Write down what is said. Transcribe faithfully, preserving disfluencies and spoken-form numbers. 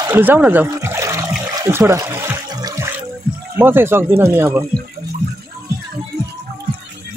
लु जाऊ न जाऊ, छोड। म चाहिँ सक्दिनँ नि अब।